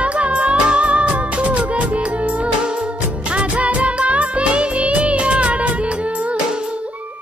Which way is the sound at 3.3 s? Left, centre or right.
Right.